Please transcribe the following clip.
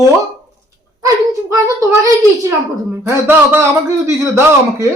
তাই তুমি চুপ করো তো, তোমাকেই দিয়েছিলাম প্রথমে। হ্যাঁ দাও দাও, আমাকে দিয়েছিলে, দাও আমাকে।